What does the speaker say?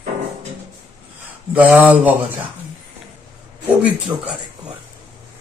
দয়াল বাবা জাহাঙ্গীর পবিত্র কারে কয়।